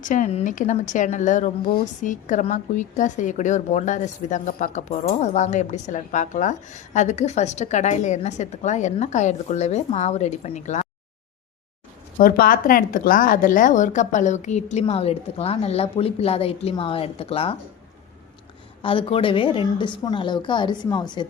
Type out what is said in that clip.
இன்றைக்கி நம்ம சேனலில் ரொம்ப சீக்கிரமாக குயிக்காக செய்யக்கூடிய ஒரு போண்டா ரெசிபி தாங்க பார்க்க போகிறோம். வாங்க எப்படி செய்யலான்னு பார்க்கலாம். அதுக்கு ஃபஸ்ட்டு கடாயில் எண்ணெய் சேர்த்துக்கலாம். எண்ணெய் காயறதுக்குள்ளவே மாவு ரெடி பண்ணிக்கலாம். ஒரு பாத்திரம் எடுத்துக்கலாம். அதில் ஒரு கப் அளவுக்கு இட்லி மாவு எடுத்துக்கலாம். நல்லா புளிப்பில்லாத இட்லி மாவை எடுத்துக்கலாம். அது கூடவே 2 ஸ்பூன் அளவுக்கு அரிசி மாவு சேர்த்து.